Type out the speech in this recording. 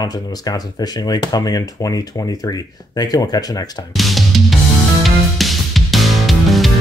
In the Wisconsin Fishing League coming in 2023. Thank you, and we'll catch you next time.